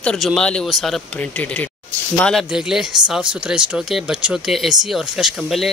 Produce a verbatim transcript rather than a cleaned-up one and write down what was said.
जो माल है वो सारा प्रिंटेड है। माल आप देख ले, साफ़ सुथरा स्टॉक है। बच्चों के एसी और फ्रेश कंबल है।